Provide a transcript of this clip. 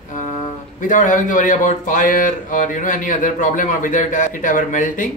Without having to worry about fire or any other problem or without it ever melting.